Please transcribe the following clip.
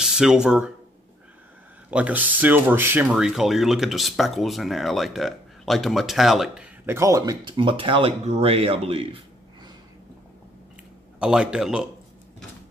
Silver, like a silver shimmery color. You look at the speckles in there. I like that. Like the metallic. They call it metallic gray, I believe. I like that look.